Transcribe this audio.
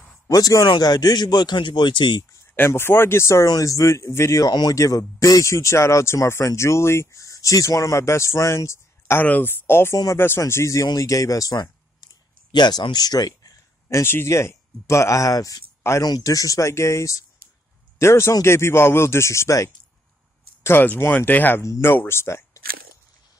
What's going on, guys? This is your boy Country Boy T. And before I get started on this video, I want to give a big, huge shout out to my friend Julie. She's one of my best friends. Out of all four of my best friends, she's the only gay best friend. Yes, I'm straight. And she's gay. But I don't disrespect gays. There are some gay people I will disrespect. Because, one, they have no respect.